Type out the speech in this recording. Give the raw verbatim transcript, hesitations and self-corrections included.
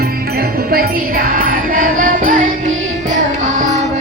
Raghupati Raghav Patit.